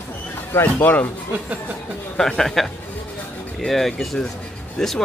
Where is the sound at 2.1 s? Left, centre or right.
Centre.